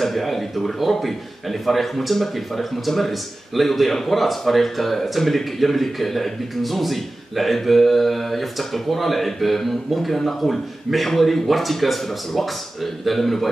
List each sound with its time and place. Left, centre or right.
0.0 s a man's voice: centre